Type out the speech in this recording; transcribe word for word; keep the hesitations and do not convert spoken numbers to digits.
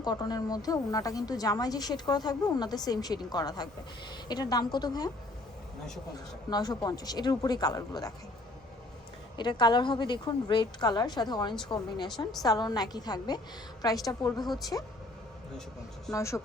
কটনের মধ্যে ওড়নাটা কিন্তু জামায় যে শেড করা থাকবে, ওড়নাতে সেম শেডিং করা থাকবে। এটার দাম কত ভাইয়া? নয়শো পঞ্চাশ টাকা। নয়শো পঞ্চাশ। এটার উপরে কালারগুলো দেখাই। এটা কালার হবে দেখুন রেড কালার সাথে অরেঞ্জ কম্বিনেশন, সালোয়ার একই থাকবে। প্রাইসটা পড়বে হচ্ছে নয়শো পঞ্চাশ। নয়শো।